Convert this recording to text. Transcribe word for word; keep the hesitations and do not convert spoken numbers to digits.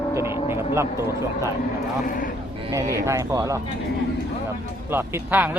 ตัวนี้นี่ครับลำตัวช่วงท้ายนะครับเอา แม่เล่ท้ายพอแล้ว นะครับหลอดทิศทางเลย.